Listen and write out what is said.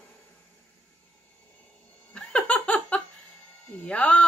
Yo.